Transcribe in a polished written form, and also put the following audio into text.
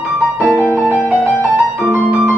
(no speech)